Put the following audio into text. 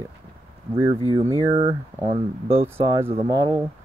rear view mirror on both sides of the model.